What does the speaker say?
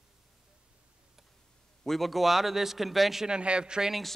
We will go out of this convention and have training.